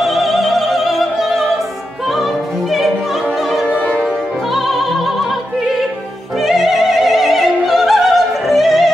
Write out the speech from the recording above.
Κάποιοι.